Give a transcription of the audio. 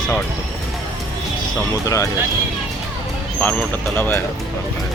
असा वाटतो समुद्र आहे असा. फार मोठा तलाव आहे हा.